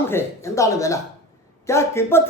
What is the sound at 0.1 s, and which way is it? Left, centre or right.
Speech, centre.